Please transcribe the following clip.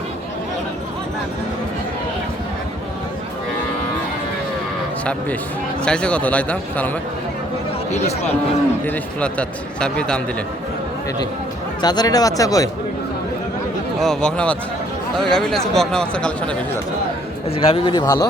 26 চাইছে কত লাই দাম সালাম ভাই? 30 প্লাস চাচ্ছে, 26 দাম দিলেন। এটি চাচার এটা বাচ্চা কই? ও বকনা বাচ্চা। তবে গাভী আছে, বকনা বাচ্চার কালেকশনটা বেশি যাচ্ছে। এই যে গাভীগুলি ভালো।